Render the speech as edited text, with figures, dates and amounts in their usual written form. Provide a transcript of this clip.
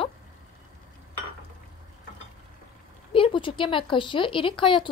1,5 yemek kaşığı iri kaya tuzu.